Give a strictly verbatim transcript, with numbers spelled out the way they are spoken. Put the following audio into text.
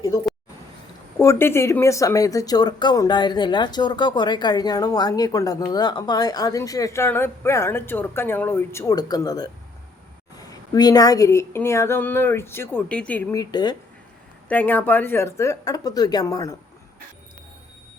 ഇത് കൂട്ടി തിരുമ്മിയ സമയത്ത് ചൊറുക്ക ഉണ്ടായിരുന്നില്ല. ചൊറുക്ക കുറേ കഴിഞ്ഞാണ് വാങ്ങിക്കൊണ്ടുവന്നത്. അപ്പോൾ അതിന് ശേഷമാണ് ഇപ്പോഴാണ് ചൊറുക്ക ഞങ്ങൾ ഒഴിച്ചു കൊടുക്കുന്നത്. വിനാഗിരി ഇനി അതൊന്ന് ഒഴിച്ച് കൂട്ടി തിരുമ്മിയിട്ട് തേങ്ങാപ്പാൽ ചേർത്ത് അടുപ്പത്ത് വയ്ക്കാൻ പോവാണ്.